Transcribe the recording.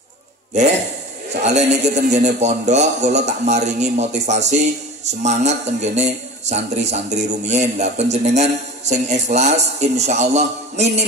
Nggih, soalnya niki ten gene pondok kula tak maringi motivasi semangat ten gene santri-santri rumiyin. Lah panjenengan sing ikhlas insyaallah minim.